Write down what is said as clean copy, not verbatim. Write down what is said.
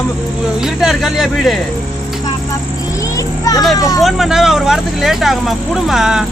இருட்டா இருக்கா இல்லையா வீடு? பாப்பா ப்ளீஸ். ஏம்மா, இப்ப ஃபோன் பண்ணாவே அவர் வரதுக்கு லேட் ஆகுமா? குடுமா.